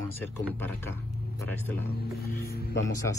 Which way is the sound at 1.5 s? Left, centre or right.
Centre.